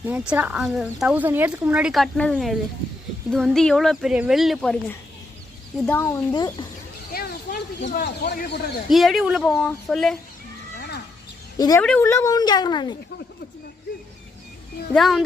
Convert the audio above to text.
நேச்சராக அந்த 1000 இயர்ஸ்க்கு முன்னாடி கட்டினதுங்க இது. இது வந்து எவ்வளோ பெரிய வெள்ளு பாருங்க. இதுதான் வந்து இது எப்படி உள்ளே போவோம் சொல்லு? இது எப்படி உள்ளே போகும்னு கேட்குறேன் நான். இதான் வந்து.